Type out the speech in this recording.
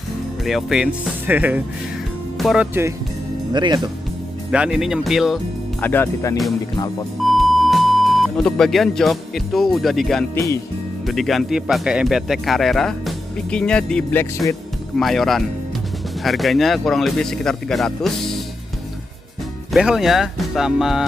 Leo Vince. Forward cuy, ngeri nggak tuh? Dan ini nyempil, ada titanium di knalpot. Dan untuk bagian jok itu udah diganti pakai MBT Carrera, bikinnya di Black Sweet Kemayoran. Harganya kurang lebih sekitar 300. Behelnya sama